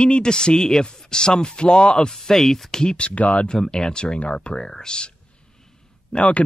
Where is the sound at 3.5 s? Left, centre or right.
Centre.